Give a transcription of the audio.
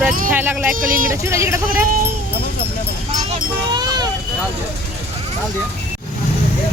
शिवराज खायला लागलाय कलिंगड. शिवराज, इकडे बघ रे.